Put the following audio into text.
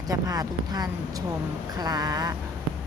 จะพาทุกท่านชมคล้า